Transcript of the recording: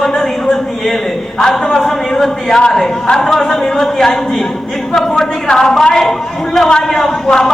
வந்தது 27, அடுத்த வருஷம் 26, அடுத்த வருஷம் 25. இப்ப போட்டிக்கிற அபாய் உள்ள வாங்கின.